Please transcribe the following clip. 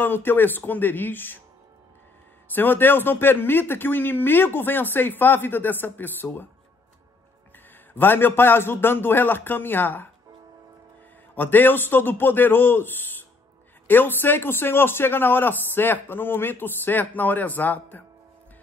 No teu esconderijo. Senhor Deus, não permita que o inimigo venha ceifar a vida dessa pessoa. Vai, meu Pai, ajudando ela a caminhar. Ó Deus Todo-Poderoso, eu sei que o Senhor chega na hora certa, no momento certo, na hora exata.